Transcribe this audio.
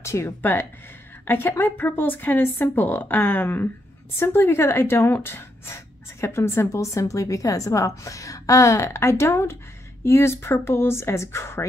Too, but I kept my purples kind of simple, simply because I kept them simple simply because, well, I don't use purples as